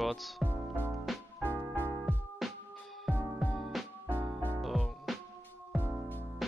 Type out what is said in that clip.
Gods. So.